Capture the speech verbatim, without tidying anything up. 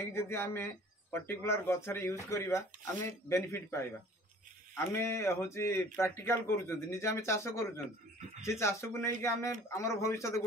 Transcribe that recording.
ଯଦି ଆମେ ପର୍ଟିକୁଲାର ଗଛରେ ୟୁଜ୍ କରିବା, ଆମେ ବେନିଫିଟ୍ ପାଇବା। ଆମେ ହେଉଛି ପ୍ରାକ୍ଟିକାଲ କରୁଛନ୍ତି, ନିଜେ ଆମେ ଚାଷ କରୁଛନ୍ତି, ସେ ଚାଷକୁ ନେଇକି ଆମେ ଆମର ଭବିଷ୍ୟତ।